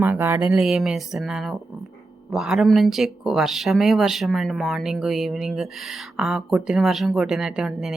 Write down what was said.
మా గార్డెన్లో ఏం వేస్తున్నాను, వారం నుంచి ఎక్కువ వర్షమే వర్షం అండి. మార్నింగ్ ఈవినింగ్ ఆ కొట్టిన వర్షం కొట్టినట్టే ఉంటుంది. నేను.